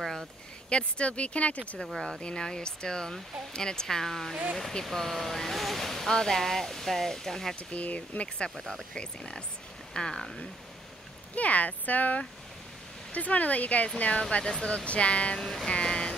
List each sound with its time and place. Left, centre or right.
0.0 s a sound: centre
0.7 s speech: left
2.0 s speech: centre
7.5 s speech: left
8.9 s speech: left
11.3 s speech: left
14.4 s speech: centre
14.9 s speech: left
15.3 s speech: centre
15.7 s a sound: left